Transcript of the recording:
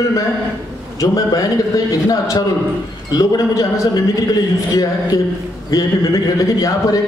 Film है जो मैं बयान नहीं कर सकता, इतना अच्छा रोल। लोगों ने मुझे हमेशा मिमिक्री के लिए यूज़ किया है कि वीआईपी मिमिक्री, लेकिन यहाँ पर एक।